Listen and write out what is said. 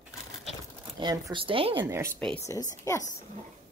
And for staying in their spaces, yes.